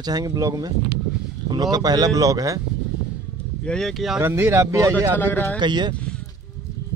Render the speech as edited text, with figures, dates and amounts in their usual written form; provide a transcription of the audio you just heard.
चाहेंगे ब्लॉग में? हम लोग का पहला ब्लॉग है। यही है कि रणधीर आप भी आइए, आप भी कुछ कहिए।